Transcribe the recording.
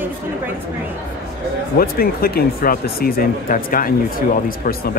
It's been a great experience. What's been clicking throughout the season that's gotten you to all these personal